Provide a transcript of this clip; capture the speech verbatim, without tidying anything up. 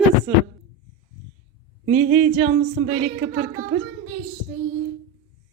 Nasıl? Niye heyecanlısın böyle kıpır kıpır? Babamın desteği.